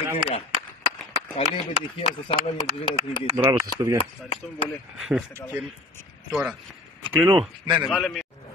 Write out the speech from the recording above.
Καλή επιτυχία στα σαλόνια της Β' Εθνικής. Μπράβο σας, παιδιά. Ευχαριστούμε πολύ. Και τώρα. Κλείνω. Ναι.